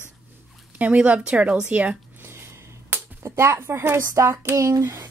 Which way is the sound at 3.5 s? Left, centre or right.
Right.